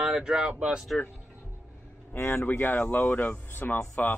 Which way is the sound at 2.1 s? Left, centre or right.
Left.